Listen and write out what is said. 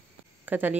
Catalina.